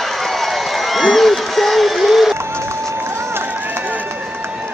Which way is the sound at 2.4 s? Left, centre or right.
Right.